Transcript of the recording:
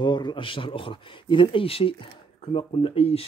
الأشجار الأخرى. إذا أي شيء كما قلنا، أي.